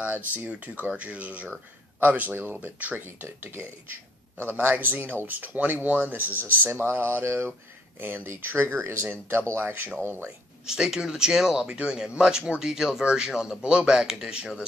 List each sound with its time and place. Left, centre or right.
0.0 s speech: right
10.2 s speech: centre